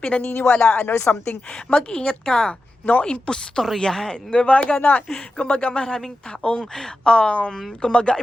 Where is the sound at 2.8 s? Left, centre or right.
Left.